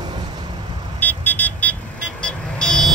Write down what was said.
(no speech)